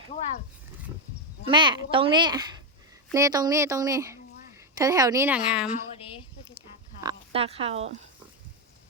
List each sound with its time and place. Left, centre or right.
1.5 s a woman's voice: centre
7.0 s speech: centre